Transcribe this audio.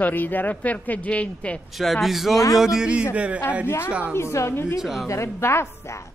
Ridere perché gente C'è bisogno di ridere, abbiamo bisogno di ridere, basta.